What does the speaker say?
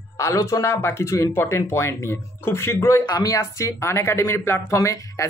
আলোচনা বা কিছু ইম্পর্টেন্ট পয়েন্ট নিয়ে। খুব শীঘ্রই আমি আসছি আনএকাডেমির প্ল্যাটফর্মে।